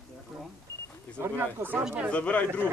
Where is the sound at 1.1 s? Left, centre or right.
Right.